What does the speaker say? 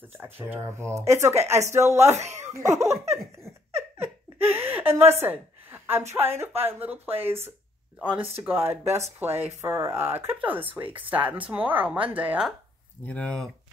The actual terrible. It's okay. I still love you. And listen, I'm trying to find little plays, honest to God, best play for crypto this week, starting tomorrow, Monday, huh? You know,